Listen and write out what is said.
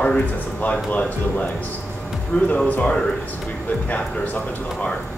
Arteries that supply blood to the legs. Through those arteries, we put catheters up into the heart.